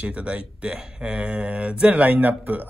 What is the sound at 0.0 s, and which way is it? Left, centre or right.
A man's voice, right.